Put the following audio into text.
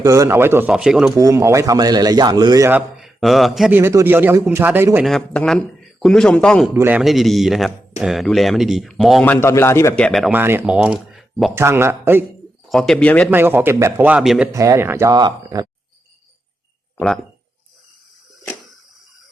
เกินเอาไว้ตรวจสอบเช็คอุณหภูมิเอาไว้ทำอะไรหลาย ๆ อย่างเลยครับเออแค่ BMS ตัวเดียวนี่เอาไว้คุมชาร์จได้ด้วยนะครับ ดังนั้นคุณผู้ชมต้องดูแลมันให้ดีๆนะครับเออดูแลมันให้ดี มองมันตอนเวลาที่แบบแกะแบตออกมาเนี่ยมองบอกช่างละเอ้ยขอเก็บ BMS ไม่ก็ขอเก็บแบตเพราะว่า BMS แท้เนี่ยหายากนะครับ เอาละ